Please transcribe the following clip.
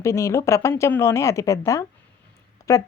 కంపెనీలు ప్రపంచంలోనే అతిపెద్ద.